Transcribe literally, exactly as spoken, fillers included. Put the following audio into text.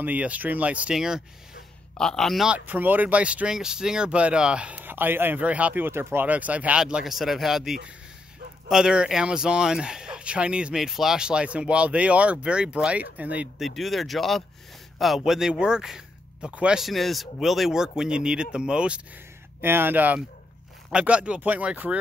The uh, Streamlight Stinger. I, I'm not promoted by String, Stinger, but uh, I, I am very happy with their products. I've had, like I said, I've had the other Amazon Chinese-made flashlights, and while they are very bright and they, they do their job, uh, when they work, the question is, will they work when you need it the most? And um, I've gotten to a point in my career